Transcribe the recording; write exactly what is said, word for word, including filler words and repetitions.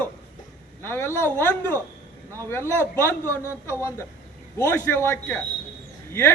ನಾವೆಲ್ಲ ಒಂದು, ನಾವೆಲ್ಲ ಬಂದು ಅನ್ನುವಂಥ ಒಂದು ಘೋಷ ವಾಕ್ಯ.